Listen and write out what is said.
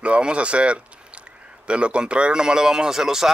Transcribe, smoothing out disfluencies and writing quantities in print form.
Lo vamos a hacer. De lo contrario, nomás lo vamos a hacer los